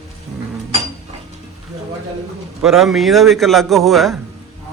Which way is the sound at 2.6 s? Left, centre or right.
Centre.